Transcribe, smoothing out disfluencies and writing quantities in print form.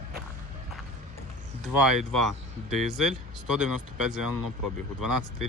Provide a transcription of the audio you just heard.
2,2 дизель, 195 заявленого пробігу, 12.